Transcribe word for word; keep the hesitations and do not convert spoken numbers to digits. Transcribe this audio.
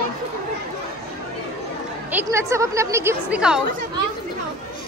एक मिनट, सब अपने अपने गिफ्ट्स दिखाओ।